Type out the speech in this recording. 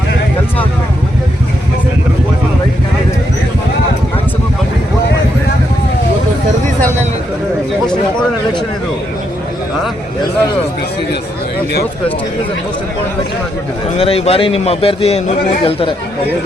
ಕೆಲಸ ಆಗಬೇಕು. Right candidate maximum ಬನ್ನಿ, ವೋಟ್ ಮಾಡಿ. ಇವತ್ತು ಸರದಿ ಸಾಲಿನಲ್ಲಿ. Most important election ಇದು. ಎಲ್ಲರೂ most prestigious and most important election ಆಗ್ಬಿಟ್ಟಿದೆ. ಹಂಗಾರೆ ಈ ಬಾರಿ ನಿಮ್ಮ ಅಭ್ಯರ್ಥಿ 100ಕ್ಕೆ 100 ಗೆಲ್ತಾರೆ.